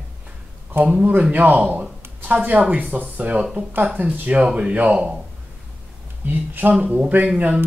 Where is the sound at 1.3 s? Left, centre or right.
Right.